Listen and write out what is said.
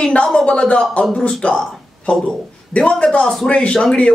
ನಾಮಬಲದ ಅದೃಷ್ಟ. ಹೌದು, ದಿವಂಗತ ಸುರೇಶ್ ಅಂಗಡಿ.